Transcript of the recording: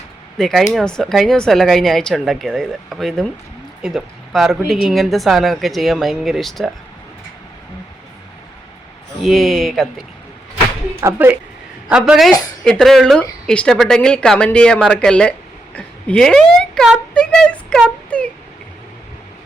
ഇത് കഴിഞ്ഞ ദിവസമല്ല, കഴിഞ്ഞ ആഴ്ച ഉണ്ടാക്കിയത് ഇത്. അപ്പോൾ ഇതും ഇതും പാറുക്കുട്ടിക്ക് ഇങ്ങനത്തെ സാധനമൊക്കെ ചെയ്യാൻ ഭയങ്കര ഇഷ്ടമാണ്. ഏ കത്തി. അപ്പോൾ ഗൈസ്, ഇത്രയേ ഉള്ളൂ. ഇഷ്ടപ്പെട്ടെങ്കിൽ കമൻറ്റ് ചെയ്യാൻ മറക്കല്ലേ. ഏ കത്തി ഗൈസ്, കത്തി.